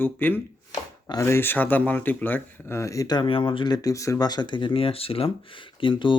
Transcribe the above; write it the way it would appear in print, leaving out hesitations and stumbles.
2 pin আর এই সাদা multiplug, এটা আমি আমার রিলেটিভসের বাসা থেকে নিয়ে আসছিলাম, কিন্তু